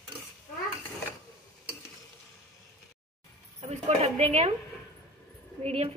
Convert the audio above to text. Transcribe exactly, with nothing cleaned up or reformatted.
अब इसको ढक देंगे हम मीडियम।